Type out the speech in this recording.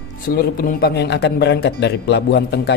Seluruh penumpang yang akan berangkat dari Pelabuhan Tengkai